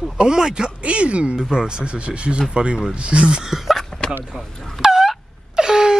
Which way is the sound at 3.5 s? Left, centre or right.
Centre.